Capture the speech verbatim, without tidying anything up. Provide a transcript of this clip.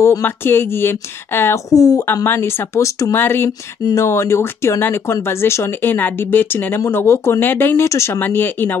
Makĩgiĩ uh, who a man is supposed to marry, no nĩ ũgũkĩona nĩ conversation ĩna debate nene mũno gũkũ nenda-inĩ. Tũcemanie ina.